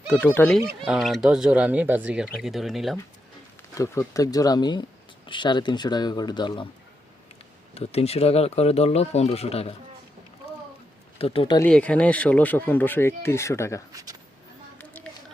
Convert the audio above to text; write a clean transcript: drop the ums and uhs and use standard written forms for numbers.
তো টোটালি 10 জোড়া আমি বাজরিগার পাখি ধরে নিলাম। তো প্রত্যেক জোড়া আমি 350 টাকা করে ধরলাম। তো 300 টাকা করে ধরলো 1500 টাকা। তো টোটালি এখানে 1600, 1500, 3100 টাকা।